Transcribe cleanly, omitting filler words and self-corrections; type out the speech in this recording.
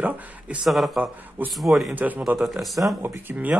استغرق أسبوع لإنتاج مضادات الأجسام وبكمية.